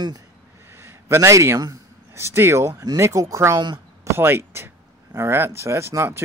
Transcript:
Vanadium steel nickel chrome plate. Alright, so that's not too